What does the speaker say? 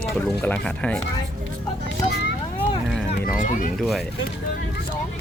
คุณลุงกำลังหัดให้ มีน้องผู้หญิงด้วย